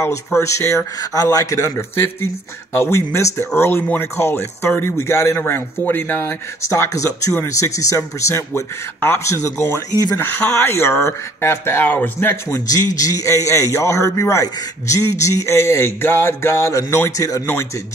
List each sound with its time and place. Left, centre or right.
0.1 s a man's voice: left
6.6 s a man's voice: left
12.4 s a man's voice: left